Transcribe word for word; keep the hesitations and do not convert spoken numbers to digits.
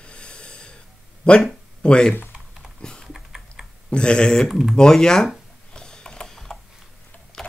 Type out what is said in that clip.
Bueno, pues eh, voy a